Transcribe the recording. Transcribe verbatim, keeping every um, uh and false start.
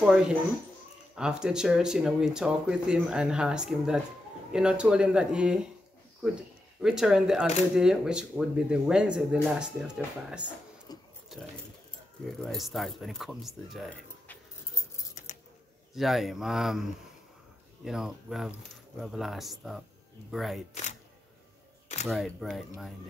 For him after church, you know, we talked with him and asked him that, you know, told him that he could return the other day, which would be the Wednesday, the last day of the fast. Jaheim, where do I start when it comes to Jaheim? Jaheim, um, you know, we have we have lost a bright, bright, bright mind.